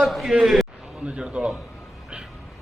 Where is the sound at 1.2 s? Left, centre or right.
Centre.